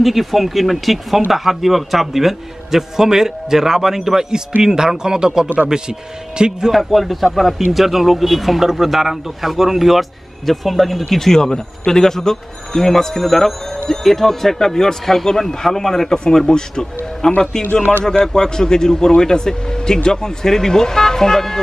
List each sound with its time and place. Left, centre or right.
0.0 s a man's voice: centre; by 6.7 s right
6.7 s a man's voice: centre